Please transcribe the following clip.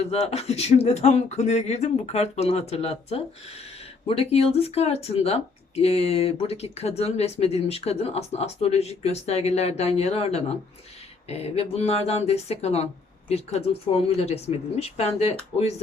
Arada şimdi tam bu konuya girdim. Bu kart bana hatırlattı. Buradaki yıldız kartında buradaki kadın, resmedilmiş kadın aslında astrolojik göstergelerden yararlanan ve bunlardan destek alan bir kadın formuyla resmedilmiş. Ben de o yüzden